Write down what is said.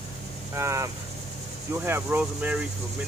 You'll have rosemary for many.